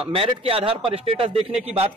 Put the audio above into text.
Merit के आधार पर status देखने की बात।